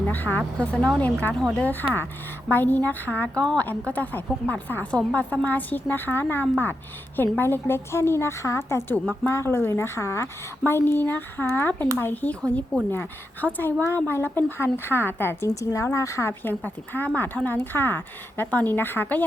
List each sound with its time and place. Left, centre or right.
0.1 s a woman's voice: left
3.3 s a woman's voice: centre
3.6 s a woman's voice: centre
15.4 s a woman's voice: left
16.4 s a woman's voice: left